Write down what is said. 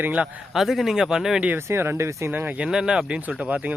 சரிங்களா? அதுக்கு நீங்கள் பண்ண வேண்டிய விஷயம் ரெண்டு விஷயம் தாங்க. என்னென்ன அப்படின்னு சொல்லிட்டு பார்த்தீங்க.